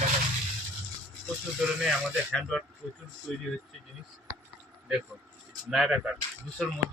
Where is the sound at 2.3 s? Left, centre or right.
Centre.